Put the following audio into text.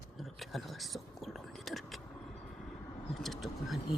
이렇게 하나가 쏙 올라옵니다. 이렇게. 저 조그만.